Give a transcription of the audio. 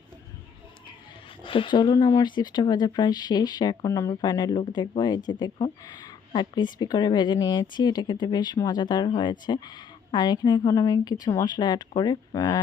তো চলুন, আমার চিপসটা ভাজা প্রায় শেষ, এখন আমরা ফাইনাল লুক দেখবো। এই যে দেখুন, আর ক্রিস্পি করে ভেজে নিয়েছি, এটা খেতে বেশ মজাদার হয়েছে। আর এখানে এখন আমি কিছু মশলা অ্যাড করে।